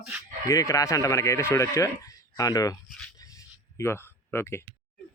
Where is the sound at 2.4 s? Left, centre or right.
Left.